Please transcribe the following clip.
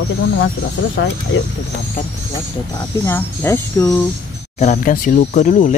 Oke teman-teman, sudah selesai. Ayo kita jalankan kedua kereta apinya. Let's go. Jalankan si Luke dulu.